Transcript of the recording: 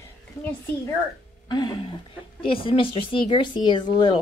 Come here, Seeger. This is Mr. Seeger. See his little